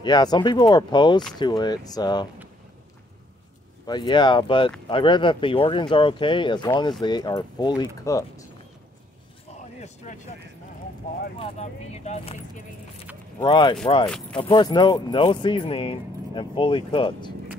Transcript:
Yeah, some people are opposed to it, so. But yeah, but I read that the organs are okay as long as they are fully cooked. Oh, I need to stretch out because my whole body. Well, about being your dog Thanksgiving. Right, right. Of course, no seasoning and fully cooked.